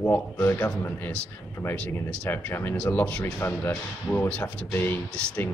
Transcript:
What the government is promoting in this territory. I mean, as a lottery funder, we always have to be distinct.